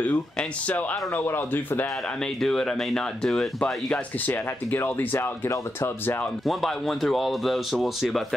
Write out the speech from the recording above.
And so I don't know what I'll do for that. I may do it, I may not do it, but you guys can see I'd have to get all these out, get all the tubs out, and one by one through all of those, so we'll see about that.